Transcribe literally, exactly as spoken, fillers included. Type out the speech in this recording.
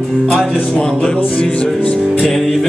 I just want Little Caesars. Can't even.